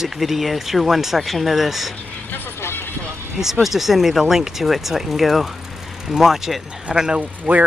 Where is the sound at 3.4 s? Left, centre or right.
Centre.